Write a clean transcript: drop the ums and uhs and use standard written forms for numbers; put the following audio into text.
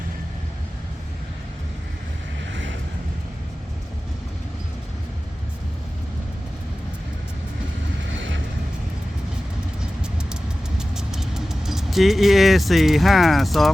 GEA 452.